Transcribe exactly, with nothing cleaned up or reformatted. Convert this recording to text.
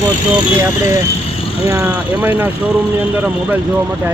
છો કે આપણે અહીંયા એમઆઈના શોરૂમની અંદર મોબાઈલ જોવા માટે.